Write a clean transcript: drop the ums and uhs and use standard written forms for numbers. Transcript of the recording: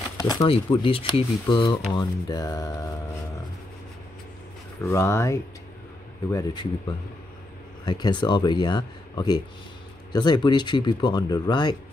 Just now you put these three people on the right. Where are the three people? I cancel off already. Okay. Just now you put these three people on the right.